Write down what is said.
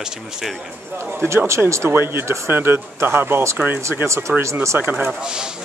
Best team in the state again. Did y'all change the way you defended the high ball screens against the threes in the second half?